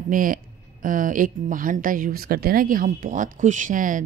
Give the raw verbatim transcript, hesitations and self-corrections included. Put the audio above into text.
में एक महानता यूज़ करते हैं ना कि हम बहुत खुश हैं।